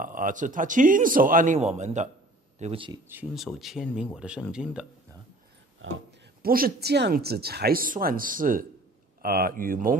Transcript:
是他亲手安立我们的。对不起，亲手签名我的圣经的啊，不是这样子才算是与某。